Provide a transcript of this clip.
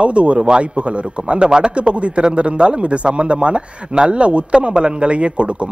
ஒரு வாய்ப்புகள் இருக்கும். அந்த வடக்கு பகுதி திறந்திருந்தாலும் இது சம்பந்தமான நல்ல உத்தம பலன்களையே கொடுக்கும்.